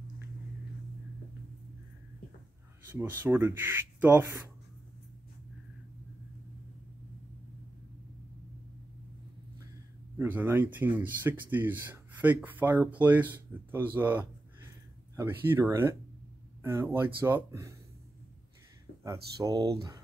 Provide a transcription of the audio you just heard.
Some assorted stuff. There's a 1960s fake fireplace. It does have a heater in it, and it lights up. That's sold.